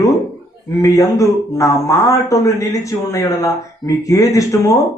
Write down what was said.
మీ యందు నా మాటలు నిలిచి ఉన్న యెడల మీకేది ఇష్టమో.